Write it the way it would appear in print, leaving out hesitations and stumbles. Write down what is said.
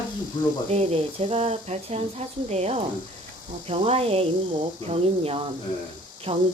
좀 불러봐요. 네네, 제가 발췌한 사주인데요. 병화의 임목, 병인년, 네.